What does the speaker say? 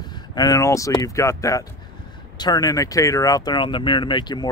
And then also you've got that turn indicator out there on the mirror to make you more